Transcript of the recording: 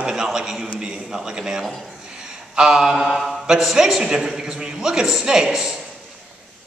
But not like a human being, not like a mammal. But snakes are different because when you look at snakes,